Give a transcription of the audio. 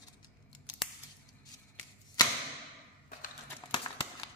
(no speech)